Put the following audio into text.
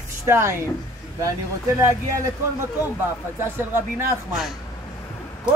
2, ואני רוצה להגיע לכל מקום בהפצה של רבי נחמן.